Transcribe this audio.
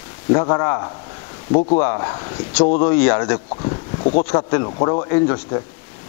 だから僕はちょうどいいあれでここ使ってんの。これを援助して。